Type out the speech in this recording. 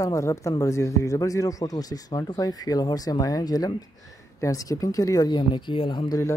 हमारा रब्ता नंबर 0300426125। ये लाहौर से हम आए हैं झेलम लैंडस्केपिंग के लिए और ये हमने की अल्हम्दुलिल्लाह।